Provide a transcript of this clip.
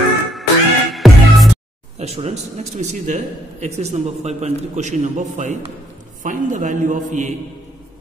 Students, next we see the exercise number 5.3, question number 5. Find the value of A.